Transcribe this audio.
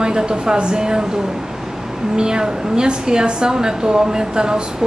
Ainda estou fazendo minhas criações, né? Estou aumentando aos poucos.